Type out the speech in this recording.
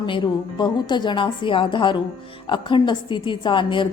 मेरू, बहुत जनासी आधारू, अखंड स्थितीचा.